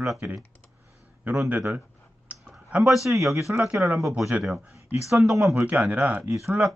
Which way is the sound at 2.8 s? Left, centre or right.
Centre.